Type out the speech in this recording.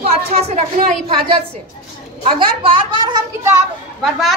अच्छा से रखना है हिफाजत से। अगर बार बार हम किताब बर्बाद।